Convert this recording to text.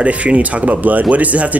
Hearing you talk about blood. What does it have to